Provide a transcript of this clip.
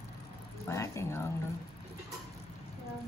Quá trời ngon luôn.